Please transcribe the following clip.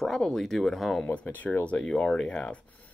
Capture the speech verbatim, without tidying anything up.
Probably do at home with materials that you already have.